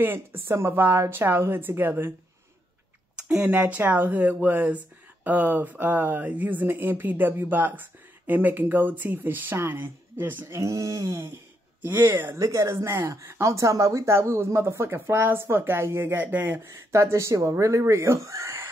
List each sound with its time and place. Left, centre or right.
0.0 s speech: right
3.2 s a sound: centre
3.4 s speech: right
10.5 s speech: right
11.8 s speech: right
12.4 s speech: right
16.6 s speech: right